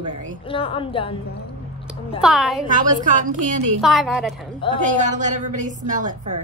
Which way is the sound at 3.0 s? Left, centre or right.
Right.